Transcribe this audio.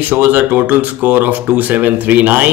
Shows a total score of 2739.